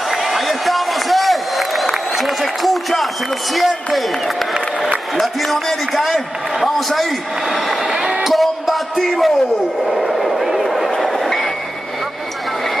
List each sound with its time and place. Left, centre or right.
0.1 s a sound: centre
3.5 s a man's voice: centre
5.2 s a man's voice: centre
7.8 s speech: right
8.2 s music: centre
9.8 s a sound: centre
11.0 s vehicle: centre